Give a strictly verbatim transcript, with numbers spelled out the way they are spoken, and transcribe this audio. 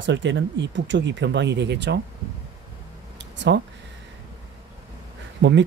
때는 이 북쪽이 변방이 되겠죠. 그래서 뭡니까?